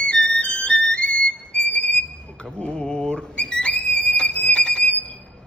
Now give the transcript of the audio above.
Cavour.